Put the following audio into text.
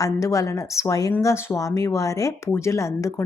అందువలన స్వయంగా స్వామివారే పూజలు.